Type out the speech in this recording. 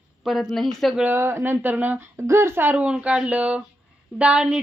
परत नाही सगळं नंतर न घर सारवून काढलं, डाळ नीट.